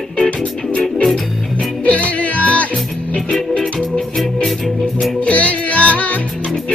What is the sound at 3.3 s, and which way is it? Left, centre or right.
Music, centre.